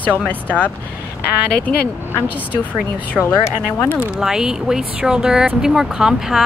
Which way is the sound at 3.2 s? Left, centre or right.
Left.